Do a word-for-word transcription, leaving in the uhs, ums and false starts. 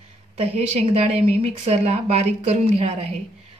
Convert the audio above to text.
तर हे शेंगदाणे मी मिक्सरला बारीक करून घेणार आहे.